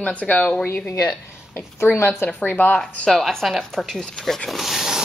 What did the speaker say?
Months ago where you could get like 3 months in a free box. So I signed up for 2 subscriptions.